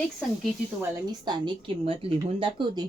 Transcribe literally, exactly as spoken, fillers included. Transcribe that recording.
एक संख्येची तुम्हाला मी स्थानिक किंमत लिहून दाखवते.